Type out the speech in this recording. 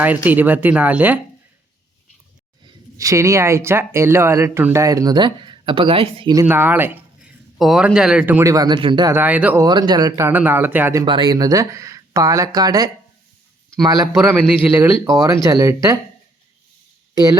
2024 ശനിയാഴ്ച yellow alert ഉണ്ടായിരുന്നത്. അപ്പോൾ ഗൈസ്, ഇനി നാളെ ഓറഞ്ച് അലേർട്ടും കൂടി വന്നിട്ടുണ്ട്. അതായത് ഓറഞ്ച് അലേർട്ടാണ് നാളത്തെ ആദ്യം പറയുന്നത്. പാലക്കാട്, മലപ്പുറം എന്നീ ജില്ലകളിൽ orange alert. Yellow.